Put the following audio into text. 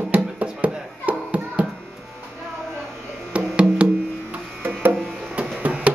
Put this one back.